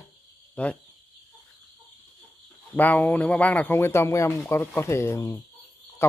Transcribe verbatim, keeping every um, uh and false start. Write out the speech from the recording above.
Đấy. Bao nếu mà bác nào không yên tâm em có có thể cọc.